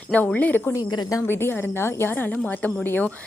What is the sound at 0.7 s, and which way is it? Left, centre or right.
Speech, left.